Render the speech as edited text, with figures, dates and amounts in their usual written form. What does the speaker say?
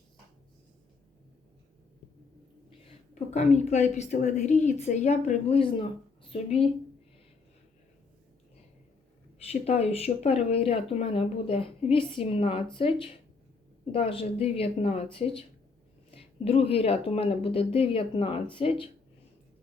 Поки мій клей пістолет гріється, я приблизно собі вважаю, що перший ряд у мене буде 18, навіть 19. Другий ряд у мене буде 19.